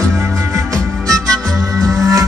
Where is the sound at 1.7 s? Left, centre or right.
Right.